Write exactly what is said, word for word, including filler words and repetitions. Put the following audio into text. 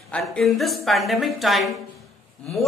And in this pandemic time, more